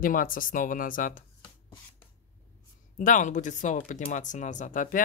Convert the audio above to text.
Подниматься снова назад. Да, он будет снова подниматься назад. Опять.